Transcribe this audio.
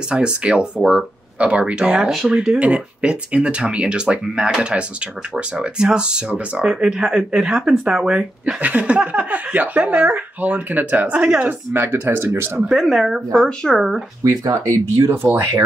Size scale for a Barbie doll. They actually do. And it fits in the tummy and just like magnetizes to her torso. It's so bizarre. It happens that way. Yeah. Been there. Holland can attest. Yes. Just magnetized in your stomach. Been there for sure. We've got a beautiful hair.